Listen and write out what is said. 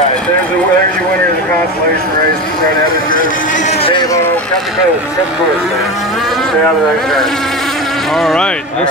There's your winner in the consolation race, Fred Ettinger. Dave Ono, cut the course, man. Stay out of the right turn. All right.